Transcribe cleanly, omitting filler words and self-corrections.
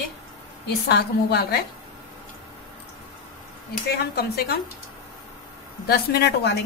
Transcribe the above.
ये साग हम उबाल रहे हैं, इसे हम कम से कम 10 मिनट उबालेंगे।